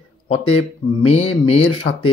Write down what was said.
অতএব মেয়ে মেয়ের সাথে।